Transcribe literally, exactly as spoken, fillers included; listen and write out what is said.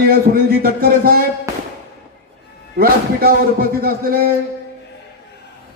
सुनीलजी तटकरे साहेब, व्यासपीठावर उपस्थित असलेले.